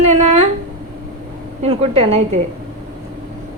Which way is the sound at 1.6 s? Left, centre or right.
Right.